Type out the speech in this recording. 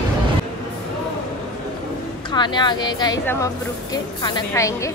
खाने आ गए गाइस, हम अब रुक के खाना खाएंगे।